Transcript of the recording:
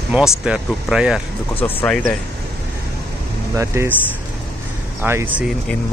Mosque there to prayer because of Friday. That is I seen in.